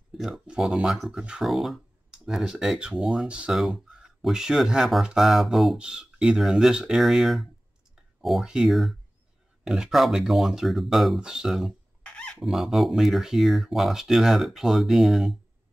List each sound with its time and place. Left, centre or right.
0.6 s speech: centre
3.7 s a sound: centre
4.2 s speech: centre
5.8 s speech: centre
12.0 s a sound: centre
12.4 s speech: centre